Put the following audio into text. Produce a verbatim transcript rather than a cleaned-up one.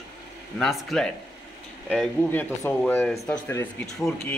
na sklep. E, głównie to są sto czterdzieści cztery.